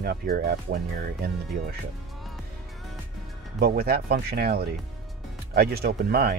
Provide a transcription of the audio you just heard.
Up your app when you're in the dealership. But with that functionality, I just opened mine.